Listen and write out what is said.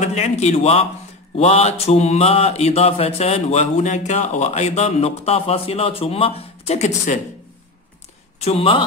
اللي عندك كاين وثم إضافة وهناك وأيضا نقطة فاصلة ثم حتى كتسالي. ثم.